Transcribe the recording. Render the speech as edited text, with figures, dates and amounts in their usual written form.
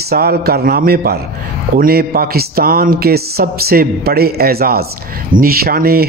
साल कारनामे पर उन्हें पाकिस्तान के सबसे बड़े एजाज़ निशान।